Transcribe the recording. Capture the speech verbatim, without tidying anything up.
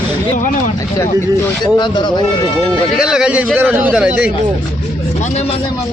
ঠিক আছে, লাগাই যাইব, অসুবিধা নাই। দেই। মানে মানে মানে।